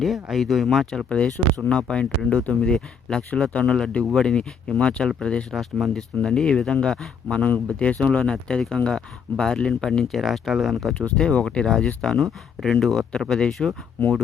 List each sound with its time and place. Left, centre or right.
0.0 s speech: centre
5.5 s speech: centre
7.3 s speech: centre
10.0 s speech: centre
10.9 s speech: centre